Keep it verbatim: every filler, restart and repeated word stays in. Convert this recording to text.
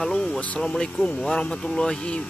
Halo, assalamualaikum warahmatullahi.